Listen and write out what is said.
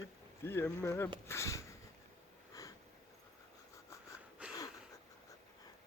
Diyemem.